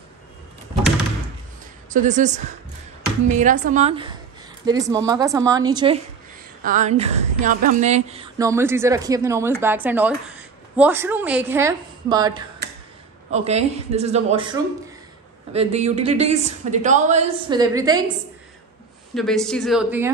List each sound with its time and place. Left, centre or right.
1.9 s a man's voice: right
19.1 s speech: centre